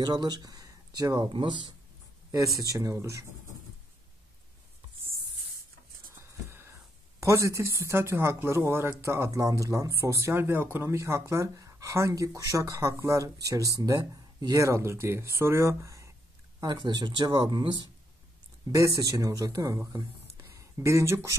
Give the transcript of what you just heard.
Yer alır. Cevabımız E seçeneği olur. Pozitif statü hakları olarak da adlandırılan sosyal ve ekonomik haklar hangi kuşak haklar içerisinde yer alır diye soruyor. Arkadaşlar cevabımız B seçeneği olacak değil mi? Bakın. Birinci kuşak.